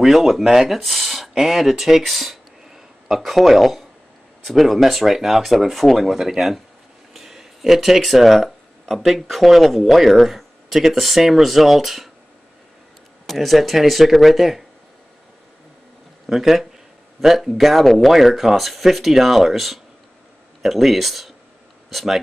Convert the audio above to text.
Wheel with magnets, and it takes a coil. It's a bit of a mess right now because I've been fooling with it again. It takes a big coil of wire to get the same result as that tiny circuit right there. Okay? That gob of wire costs $50 at least. This